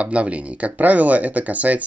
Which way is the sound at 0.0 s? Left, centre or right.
Right.